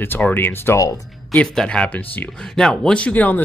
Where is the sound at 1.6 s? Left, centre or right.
Centre.